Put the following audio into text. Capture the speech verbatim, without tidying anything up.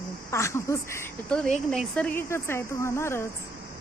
पाऊस तो एक नैसर्गिकच आहे, तो होणारच.